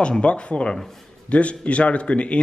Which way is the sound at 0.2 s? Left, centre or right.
Left.